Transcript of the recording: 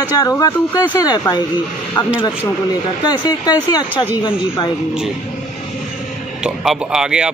अत्याचार होगा तो वो कैसे रह पाएगी अपने बच्चों को लेकर, कैसे कैसे अच्छा जीवन जी पाएगी जी। तो अब आगे आप।